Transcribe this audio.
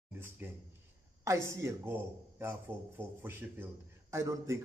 This game, I see a goal for Sheffield. I don't think.